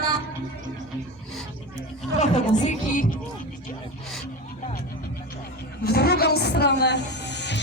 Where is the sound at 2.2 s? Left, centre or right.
Left.